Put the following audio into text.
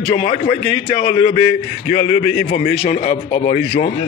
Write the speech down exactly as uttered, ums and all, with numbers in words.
Drum, what can you tell a little bit, give a little bit information of, about this drum?